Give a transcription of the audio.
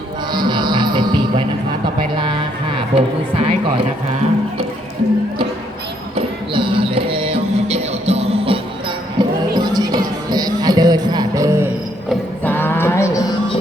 กางเป็นปีกไว้นะคะ ต่อไปลาค่ะโบกมือซ้ายก่อนนะคะ ลาแล้วแก้วจอมขวัญรักหัวชีวันและ อ่ะเดินค่ะเดิน ซ้าย